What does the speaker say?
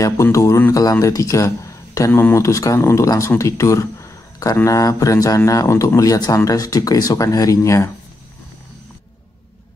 Saya pun turun ke lantai 3 dan memutuskan untuk langsung tidur karena berencana untuk melihat sunrise di keesokan harinya.